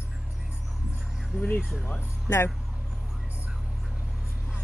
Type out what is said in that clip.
Do we need some lights? No.